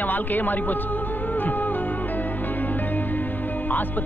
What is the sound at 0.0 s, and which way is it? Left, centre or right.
Speech, left.